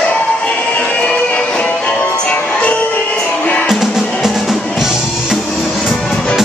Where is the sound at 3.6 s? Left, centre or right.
Centre.